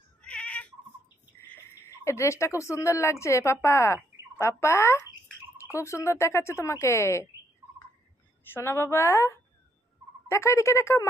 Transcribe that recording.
এই ড্রেসটা খুব সুন্দর লাগছে পাপা, পাপা খুব সুন্দর দেখাচ্ছে তোমাকে। সোনা বাবা, দেখো এদিকে দেখো।